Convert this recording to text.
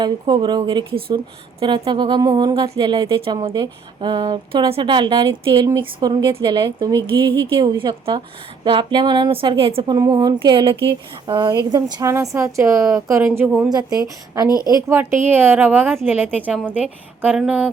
खोबरं वगैरे खिसून. तर आता बघा मोहन घातलेलं आहे त्याच्यामध्ये, थोडासा डालडा आणि तेल मिक्स करून घेतलेलं आहे. तुम्ही घीही घेऊ शकता, तर आपल्या मनानुसार घ्यायचं, पण मोहन केलं की एकदम छान असा करंजी होऊन जाते. आणि एक वाटी रवा घातलेला आहे त्याच्यामध्ये, कारण.